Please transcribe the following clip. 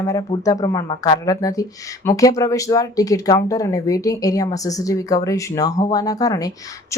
Camera પૂરતા પ્રમાણમાં કાર્યરત નથી. મુખ્ય પ્રવેશદ્વાર, ટિકિટ કાઉન્ટર અને વેઇટિંગ એરિયામાં સીસીટીવી કવરેજ ન હોવાના કારણે.